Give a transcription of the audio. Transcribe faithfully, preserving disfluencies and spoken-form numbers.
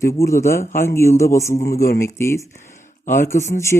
Burada da hangi yılda basıldığını görmekteyiz. Arkasını.